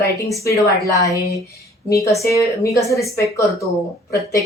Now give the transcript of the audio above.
Writing speed वाढला आहे. मी कसं रिस्पेक्ट करतो प्रत्येक.